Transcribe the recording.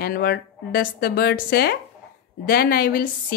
And what does the bird say? Then I will.